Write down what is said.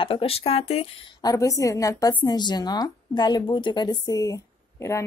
Kažką tai, arba jisai net pats nežino, gali būti, kad jisai yra.